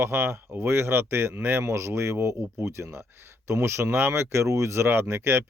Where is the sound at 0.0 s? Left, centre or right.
Right.